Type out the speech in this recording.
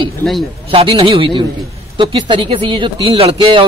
नहीं, शादी नहीं हुई थी उनकी। तो किस तरीके से ये जो 3 लड़के और